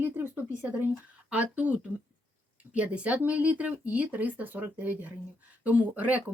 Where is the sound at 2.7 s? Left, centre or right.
Centre.